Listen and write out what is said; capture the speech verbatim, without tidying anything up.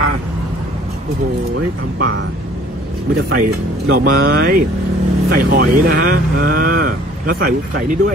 โอ้โหตำป่า มันจะใส่หน่อไม้ ใส่หอยนะฮะอ่าแล้วใส่ใส่นี่ด้วย